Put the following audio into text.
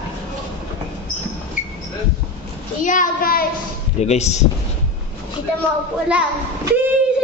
Iya guys. Ya guys. Kita mau pulang.